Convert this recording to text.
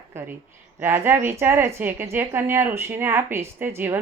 કરી. રાજા વિચારે છે કે જે કન્યા ઋષિને આપીશ તે જીવન.